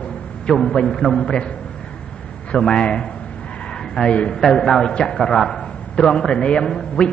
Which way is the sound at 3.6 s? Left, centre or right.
Left.